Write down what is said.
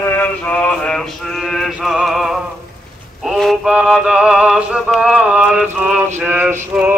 Ciężarem krzyża upadasz bardzo ciężko.